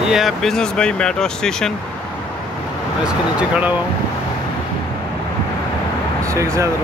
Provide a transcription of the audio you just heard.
ये है business by metro station, मैं इसके नीचे खड़ा हुआ हूँ, शेख ज़ायद।